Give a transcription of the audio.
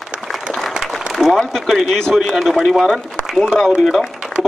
வாழ்த்துக்கள் ஈஸ்வரி அண்ட் மணிமாறன். மூன்றாவது இடம்.